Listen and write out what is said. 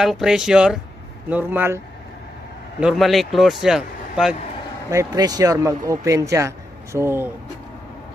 Ang pressure, normally close siya. Pag may pressure, mag-open siya. So,